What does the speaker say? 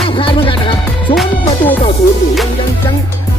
ขาดเหมือนกันนะครับ0-0อยู่ยัง